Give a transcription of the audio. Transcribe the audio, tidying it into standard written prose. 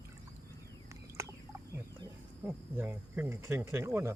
ยังขึ้นเข่งเข่งโอ้น่ะ